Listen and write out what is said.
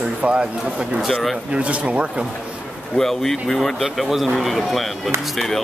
35. You looked like you were just going to work them. Well, we weren't. That wasn't really the plan, but the state